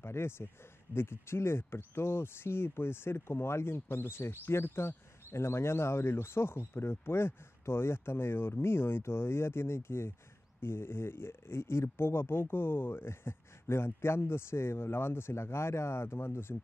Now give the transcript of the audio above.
Parece, de que Chile despertó, sí, puede ser como alguien cuando se despierta en la mañana abre los ojos, pero después todavía está medio dormido y todavía tiene que ir poco a poco levantándose, lavándose la cara, tomándose un